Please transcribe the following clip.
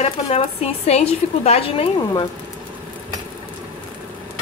A panela assim, sem dificuldade nenhuma.